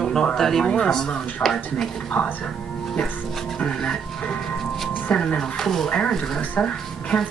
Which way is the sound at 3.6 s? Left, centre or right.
Centre.